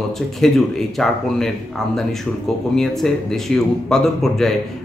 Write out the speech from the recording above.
হচ্ছে খেজুর। এই চার পণ্যের আমদানি শুল্ক কমিয়েছে। দেশীয় উৎপাদন পর্যায়ে